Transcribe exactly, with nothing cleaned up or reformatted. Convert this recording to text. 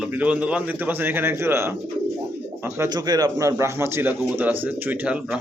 প্রিয় বন্ধুগণ, দেখতে পাচ্ছেন এখানে একজোড়া মাখরা চোখের আপনার ব্রাহ্মা চিলা কবুতর আছে, চুইঠাল।